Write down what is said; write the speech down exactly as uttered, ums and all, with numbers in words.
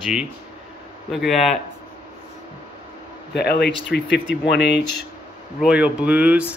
G. Look at that. The L H three fifty-one H Royal Blues.